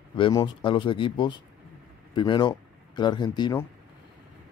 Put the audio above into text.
Vemos a los equipos. Primero el argentino.